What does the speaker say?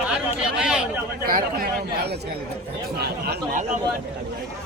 કારખાનામાં માલ જ ખાલી.